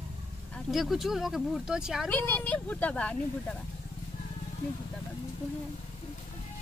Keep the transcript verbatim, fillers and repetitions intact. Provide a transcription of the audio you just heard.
ଦେଖୁଛୁ, ମୋକେ ଭୁର୍ତୋଛି ଆରୁ। ନି ନି ନି ଭୁଟାବା, ନି ଭୁଟାବା, ନି ଭୁଟାବା, ମୁଇଁ କୁହେ।